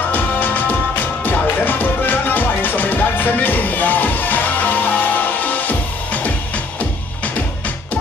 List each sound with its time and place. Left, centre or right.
0.1 s music: left